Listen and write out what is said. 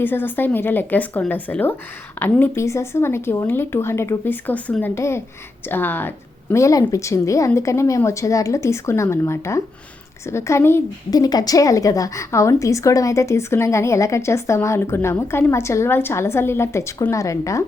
Pieces వస్తాయి మీరే లెక్కేసుకోండి. అసలు అన్ని పీసెస్ మనకి ఓన్లీ 200 రూపీస్కి వస్తుందంటే మేలు అనిపించింది. అందుకనే మేము వచ్చేదారిలో తీసుకున్నాం అనమాట. సో కానీ దీన్ని కట్ చేయాలి కదా. అవును, తీసుకోవడం అయితే తీసుకున్నాం కానీ ఎలా కట్ చేస్తామా అనుకున్నాము. కానీ మా చెల్లెలు వాళ్ళు చాలాసార్లు ఇలా తెచ్చుకున్నారంట.